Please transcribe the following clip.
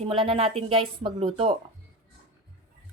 Simulan na natin guys magluto.